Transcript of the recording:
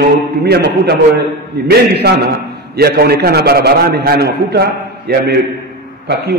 Tumia mafuta ambayo ni mengi sana yakaonekana barabarani, haya ni mafuta yamepakiwa.